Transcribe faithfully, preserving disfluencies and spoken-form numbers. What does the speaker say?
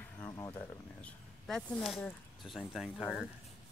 I don't know what that one is. That's another. It's the same thing, tiger.